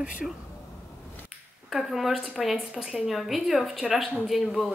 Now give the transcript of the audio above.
Все. Как вы можете понять из последнего видео, вчерашний день был